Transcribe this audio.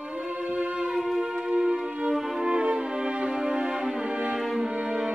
(no speech)